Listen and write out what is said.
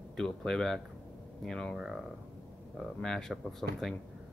Do a playback, you know, or a mashup of something.